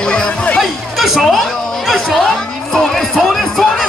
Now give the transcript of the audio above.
はい、よいしょよいしょ、それそれそれ。